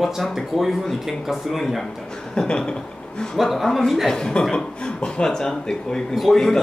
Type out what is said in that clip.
ばちゃんってこういう風に喧嘩するんやみたいな。まだあんま見ないじゃないですか。おばちゃんってこういう風に。こういう風に。